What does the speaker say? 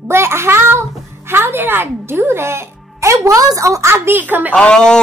But how did I do that? It was on, I did come in. Oh.